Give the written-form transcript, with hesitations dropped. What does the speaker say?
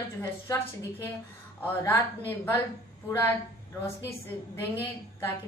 जो है स्वच्छ दिखे और रात में बल्ब पूरा रोशनी से देंगे ताकि।